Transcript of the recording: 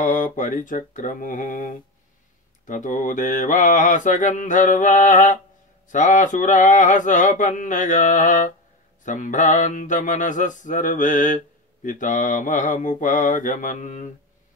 परिचक्रमुः। ततो देवाः सगन्धर्वाः सासुराः सह पन्नगाः सम्भ्रान्तमनसः सर्वे पितामहमुपागमन्।